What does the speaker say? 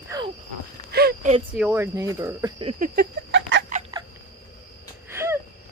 It's your neighbor.